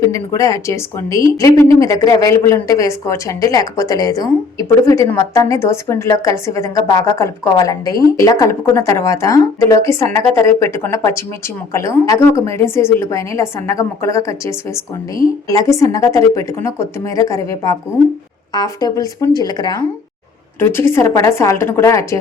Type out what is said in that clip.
పిండిని కూడా యాడ్ చేసుకోండి. ఇడ్లీ పిండి మీ దగ్గర అవైలబుల్ ఉంటే వేసుకోవచ్చండి, లేకపోతే లేదు. ఇప్పుడు వీటిని మొత్తాన్ని దోశ పిండిలో కలిసే విధంగా బాగా కలుపుకోవాలండి. ఇలా కలుపుకున్న తర్వాత ఇందులోకి సన్నగా తరిగి పెట్టుకున్న పచ్చిమిర్చి ముక్కలు, అలాగే ఒక మీడియం సైజు ఉల్లిపాయని ఇలా సన్నగా ముక్కలుగా కట్ చేసి వేసుకోండి. అలాగే సన్నగా తరిగి పెట్టుకున్న కొత్తిమీర, కరివేపాకు, half table spoon జీలకర్ర, రుచికి సరిపడా సాల్ట్ను కూడా యాడ్.